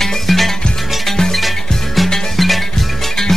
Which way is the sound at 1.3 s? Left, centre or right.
Centre.